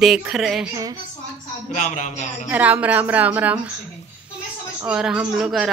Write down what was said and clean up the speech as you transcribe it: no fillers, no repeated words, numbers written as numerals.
देख रहे हैं। राम राम राम राम राम राम राम राम। और हम लोग।